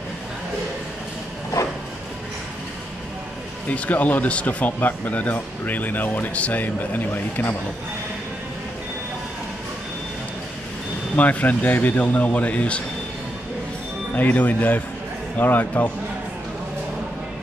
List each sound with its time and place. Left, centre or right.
3.6 s speech: left
11.1 s speech: left
14.1 s a man's voice: left